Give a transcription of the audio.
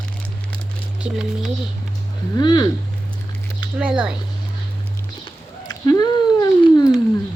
กินอันนี้ดิ อืม ไม่อร่อย อืม